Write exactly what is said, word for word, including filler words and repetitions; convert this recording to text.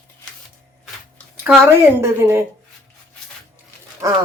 കറിയുണ്ട് ഇതിന്. ആ.